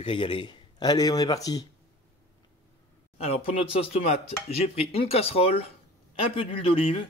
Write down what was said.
Qu'à y aller. Allez, on est parti. Alors pour notre sauce tomate, j'ai pris une casserole, un peu d'huile d'olive.